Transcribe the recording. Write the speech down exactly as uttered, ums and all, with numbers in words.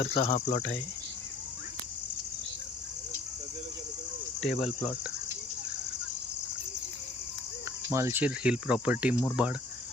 चा हा प्लॉट आहे, table plot, Malshej hill property, Murbad.